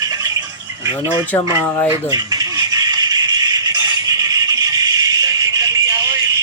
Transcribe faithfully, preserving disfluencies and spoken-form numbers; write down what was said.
Nanonood siya mga ka-idol.